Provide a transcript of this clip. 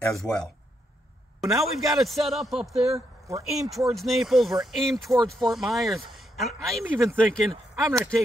as well. Now we've got it set up up there. We're aimed towards Naples, we're aimed towards Fort Myers, and I'm even thinking I'm going to take